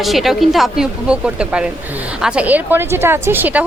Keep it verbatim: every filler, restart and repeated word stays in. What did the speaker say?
সেটাও কিন্তু আপনি উপভোগ করতে পারেন। আচ্ছা, এরপরে যেটা আছে সেটা।